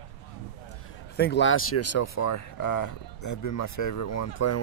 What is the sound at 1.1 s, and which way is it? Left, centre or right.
Speech, centre.